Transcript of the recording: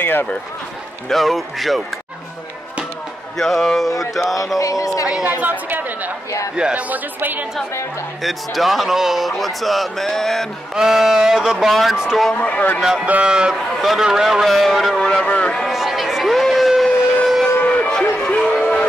Ever. No joke. Yo, Donald. Are you guys all together though? Yeah. Yes. Then we'll just wait until they're done. It's Donald. What's up, man? The Barnstormer, or not the Thunder Railroad or whatever. Woo! Choo-choo.